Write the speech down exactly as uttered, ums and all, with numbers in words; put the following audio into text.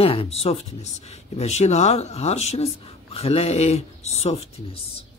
ناعم، softness. يبقى شيل harshness وخليها إيه؟ Softness.